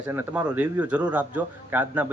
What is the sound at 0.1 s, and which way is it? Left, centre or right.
A man's voice, centre.